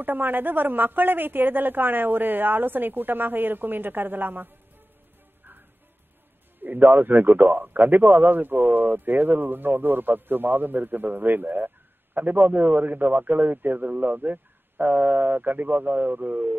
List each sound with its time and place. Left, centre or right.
0.0 s speech: right
6.6 s speech: right